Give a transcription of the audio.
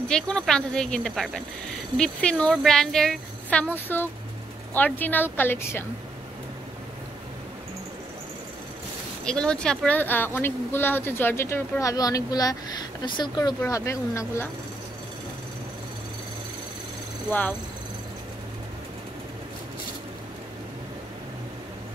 যে কোনো প্রান্ত থেকে কিনতে পারবেন। ডিপসি নোর ব্র্যান্ডের সামোসো অরিজিনাল কালেকশন। এগুলো হচ্ছে আপনারা অনেকগুলা হচ্ছে জর্জেটের উপর হবে, অনেকগুলা আপনার সিল্কের উপর হবে উন্নাগুলা। ওয়াও।